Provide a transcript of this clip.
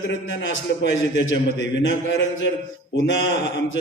तंत्रज्ञान असलं पाहिजे त्याच्यामध्ये. विनाकारण जर पुन्हा आमचं.